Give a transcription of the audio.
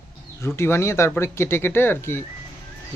রুটি বানিয়ে তারপরে কেটে কেটে আর কি।